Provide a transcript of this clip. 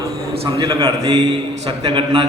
સમજી લો કે અડધી સત્ય ઘટના.